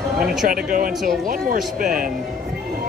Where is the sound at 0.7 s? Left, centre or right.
Right.